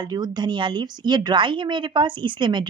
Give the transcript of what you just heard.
रही हूँ धनिया लीव्स। ये ड्राई है मेरे पास, इसलिए मैं।